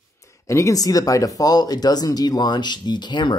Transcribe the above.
And you can see that by default, it does indeed launch the camera.